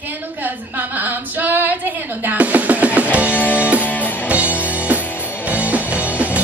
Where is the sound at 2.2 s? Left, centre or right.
Right.